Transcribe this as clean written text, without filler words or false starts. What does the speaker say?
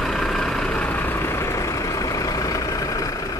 (no speech)